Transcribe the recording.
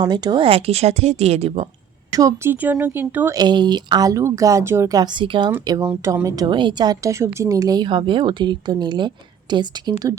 Tomato একই সাথে দিয়ে দিব। সবজির জন্য কিন্তু এই আলু, গাজর, ক্যাপসিকাম এবং টমেটো এই চারটা সবজি নিলেই হবে, অতিরিক্ত নিলে টেস্ট কিন্তু।